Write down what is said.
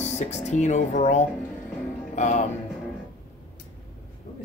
16 overall. Let me